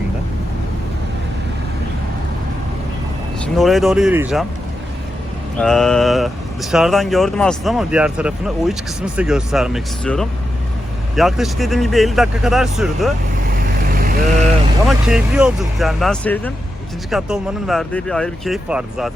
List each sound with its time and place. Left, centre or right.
3.4 s speech: centre
5.5 s speech: centre
13.9 s vehicle: right
14.8 s speech: centre